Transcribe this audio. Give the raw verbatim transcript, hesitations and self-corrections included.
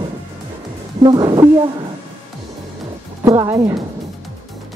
Noch vier, drei,